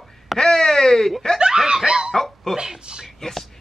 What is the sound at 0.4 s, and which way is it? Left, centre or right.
Wail, centre.